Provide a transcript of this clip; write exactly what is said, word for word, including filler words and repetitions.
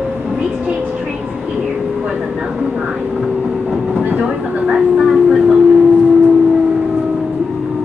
Please change trains here for the Nambu Line. The doors on the left side will open.